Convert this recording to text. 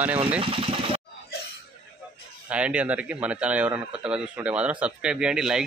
బాగానే ఉంది. హాయ్ అండి అందరికీ, మన ఛానల్ ఎవరైనా కొత్తగా చూస్తుంటే మాత్రం సబ్స్క్రైబ్ చేయండి, లైక్.